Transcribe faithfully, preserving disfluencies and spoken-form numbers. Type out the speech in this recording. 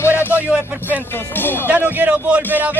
Laboratorio esperpentos. Ya no quiero volver a ver.